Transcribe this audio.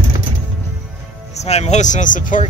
It's my emotional support.